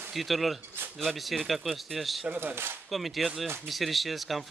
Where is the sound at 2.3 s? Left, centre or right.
Right.